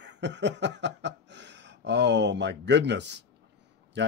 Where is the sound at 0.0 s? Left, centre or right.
Right.